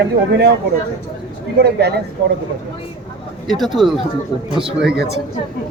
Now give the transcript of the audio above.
আপনি অভিনয়ও করেছে, কি করে ব্যালেন্স করো দুটোকে? এটা তো অভ্যাস হয়ে গেছে।